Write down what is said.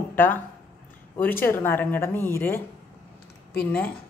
മുട്ട, ഒരു ചെറുനാരങ്ങയുടെ നീര്, പിന്നെ.